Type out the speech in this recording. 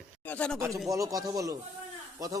আচ্ছা বলো, কথা বলো, কথা।